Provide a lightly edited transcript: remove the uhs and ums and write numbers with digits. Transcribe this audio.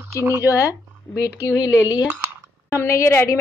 चीनी जो है बीट की हुई ले ली है। हमने ये रेडीमेड।